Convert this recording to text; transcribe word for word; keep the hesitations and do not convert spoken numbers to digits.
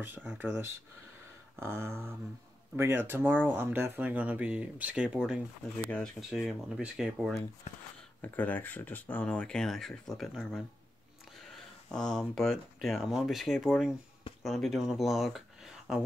After this. Um, but yeah, tomorrow I'm definitely gonna be skateboarding. As you guys can see, I'm gonna be skateboarding. I could actually just, oh no, I can't actually flip it, never mind. Um, but yeah, I'm gonna be skateboarding. Gonna be doing a vlog. I